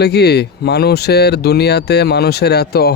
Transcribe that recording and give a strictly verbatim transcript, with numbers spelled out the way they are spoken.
কি মানুষের দুনিয়াতে মানুষের এত।